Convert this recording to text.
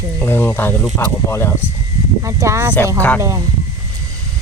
หนึ่งถ่ายกับรูปภาพก็พอแล้ว มาจ้าใส่หอมแดง